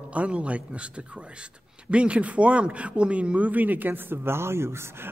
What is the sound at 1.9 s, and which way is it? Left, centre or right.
Speech, right.